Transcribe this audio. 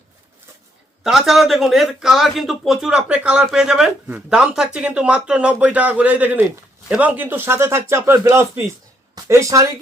তাছাড়াও দেখুন, এর কালার কিন্তু প্রচুর, আপনি কালার পেয়ে যাবেন। দাম থাকছে কিন্তু মাত্র 90 টাকা করে। এই দেখে নিন, এবং কিন্তু সাথে থাকছে আপনার ব্লাউজ পিস। এই শাড়ি।